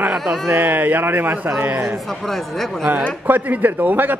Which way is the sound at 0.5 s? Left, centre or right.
Right.